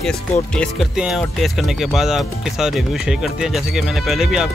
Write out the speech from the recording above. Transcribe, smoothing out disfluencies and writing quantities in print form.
इसको टेस्ट करते हैं और टेस्ट करने के बाद आपके साथ रिव्यू शेयर करते हैं। जैसे कि मैंने पहले भी आपको।